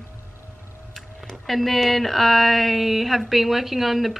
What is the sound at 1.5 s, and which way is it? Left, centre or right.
Speech, centre.